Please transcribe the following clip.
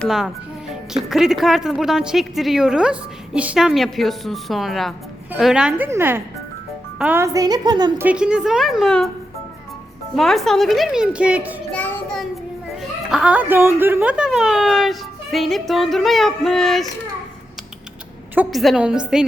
Lan. Ki kredi kartını buradan çektiriyoruz. İşlem yapıyorsun sonra. Öğrendin mi? Aa Zeynep Hanım, kekiniz var mı? Varsa alabilir miyim kek? Bir tane dondurma. Aa, dondurma da var. Zeynep dondurma yapmış. Çok güzel olmuş Zeynep.